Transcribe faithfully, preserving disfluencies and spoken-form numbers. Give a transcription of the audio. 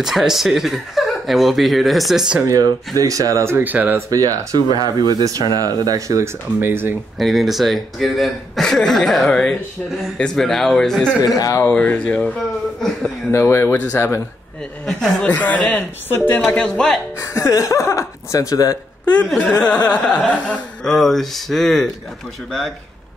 That shit. And we'll be here to assist him, yo. Big shout outs, big shout outs. But yeah, super happy with this turnout. It actually looks amazing. Anything to say? Get it in. Yeah, right. It's been hours. It's been hours, yo. No way. What just happened? It, it slipped right in. Slipped in like it was wet. Censor that. Oh shit. Gotta push her back.